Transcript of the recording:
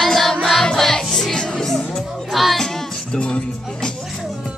I love my wet shoes. Story is.